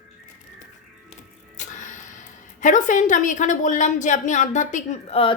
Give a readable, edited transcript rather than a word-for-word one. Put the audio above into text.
হেরোফেন্ট আমি এখানে বললাম যে আপনি আধ্যাত্মিক।